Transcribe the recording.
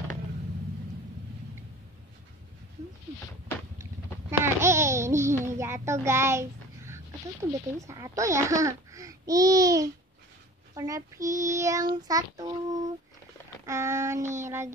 Nah, ini jatuh guys. Atau tuh beta bisa atau ya. Nih, warna pink satu. Nih lagi.